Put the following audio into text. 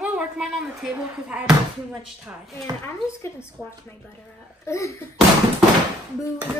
I'm gonna work mine on the table because I have too much time. And I'm just gonna squash my butter up. Butter.